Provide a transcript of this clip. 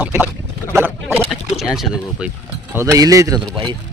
ಯಾನ್ಸದು pipe ಹೌದಾ? ಇಲ್ಲೇ ಐತ್ರಿ ಅದ್ರ ಬಾಯಿ.